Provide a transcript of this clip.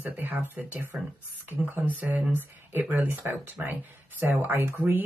That they have for different skin concerns. It really spoke to me. So I agreed.